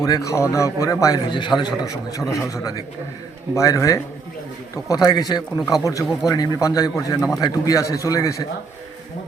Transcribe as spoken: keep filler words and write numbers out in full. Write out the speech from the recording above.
করে খাওয়া দাওয়া করে বাইর হয়েছে সাড়ে ছটার সময়, ছটা সাড়ে ছটার দিক বাইর হয়ে তো কোথায় গেছে, কোনো কাপড় চোপড় পরেনি, এমনি পাঞ্জাবি পরছে না, মাথায় টুপি আছে, চলে গেছে।